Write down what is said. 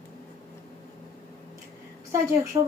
Кстати, якщо